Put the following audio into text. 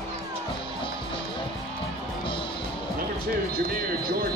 Number 2, Jameer Jordan.